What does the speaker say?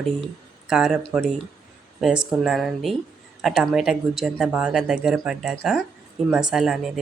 కారపొడి వేసుకున్నానండి. ఆ టమాటా గుజ్జు అంతా బాగా దగ్గర పడ్డాక ఈ మసాలా అనేది.